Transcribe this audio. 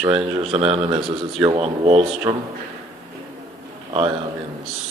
Strangers and Enemies. This is Johan Wallström. I am in